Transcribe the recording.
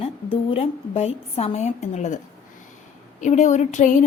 ദൂരം ബൈ സമയം എന്നുള്ളത്. ഇവിടെ ഒരു ട്രെയിൻ.